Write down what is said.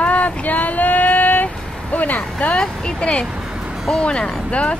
Yale. 1, 2 y 3. 1, 2.